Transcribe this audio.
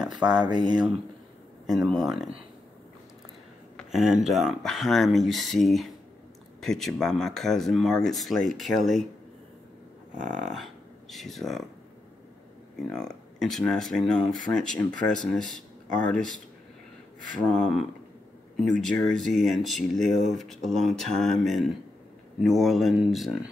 At 5 a.m. in the morning. And behind me you see a picture by my cousin Margaret Slade Kelly. She's a, internationally known French Impressionist artist from New Jersey, and she lived a long time in New Orleans and